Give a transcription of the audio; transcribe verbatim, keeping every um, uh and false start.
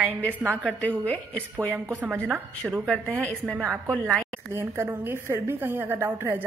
Time waste ना करते हुए इस पोएम को समझना शुरू करते हैं। इसमें मैं आपको लाइन एक्सप्लेन करूंगी, फिर भी कहीं अगर डाउट रह जाए।